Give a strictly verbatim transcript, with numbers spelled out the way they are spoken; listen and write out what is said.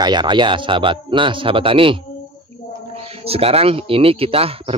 Kaya raya sahabat. Nah sahabat tani, sekarang ini kita